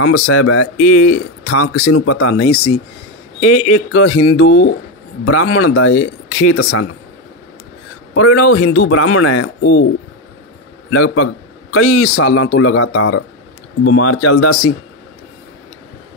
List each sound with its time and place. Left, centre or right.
0.0 s speech: left
2.4 s speech: left
3.3 s a man's voice: left
8.1 s a man's voice: left
10.9 s a man's voice: left